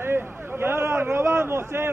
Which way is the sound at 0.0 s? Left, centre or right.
Right.